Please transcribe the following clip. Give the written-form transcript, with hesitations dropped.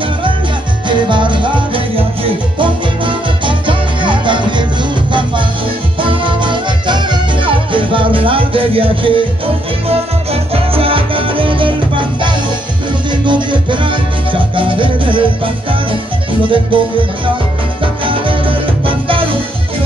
Charanga, llevarla de viaje conmigo a la pachanga, también sus zapatos para bailar charanga, llevarla de viaje conmigo a la pachanga. Sacaré del pantano, lo tengo que esperar, sacaré del pantano, lo tengo que matar, sacaré del pantano.